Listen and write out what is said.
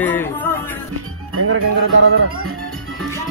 Kengore, kengore, dara, dara.